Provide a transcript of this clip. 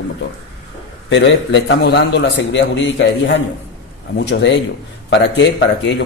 Motor. Pero le estamos dando la seguridad jurídica de 10 años a muchos de ellos. ¿Para qué? Para que ellos